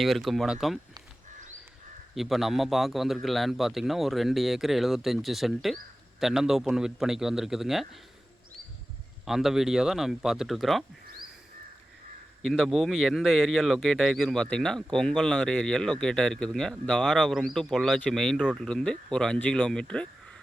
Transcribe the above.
அனைவருக்கும் வணக்கம். இப்போ நம்ம பார்க்க வந்திருக்கிற லேண்ட் பார்த்திங்கன்னா ஒரு 2 ஏக்கர் 75 சென்ட்டு தென்னந்தோப்பு ஒன்று விற்பனைக்கு வந்திருக்குதுங்க. அந்த வீடியோ தான் நம்ம பார்த்துட்ருக்குறோம். இந்த பூமி எந்த ஏரியாவில் லொக்கேட் ஆகிருக்குதுன்னு பார்த்தீங்கன்னா கொங்கல் நகர் ஏரியாவில் locate ஆகிருக்குதுங்க. Dharapuram to Pollachi main ரோட்டிலிருந்து ஒரு 5 கிலோமீட்ரு.